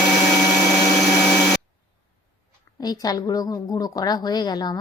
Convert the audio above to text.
এই চাল গুঁড়ো গুঁড়ো করা হয়ে গেল আমার।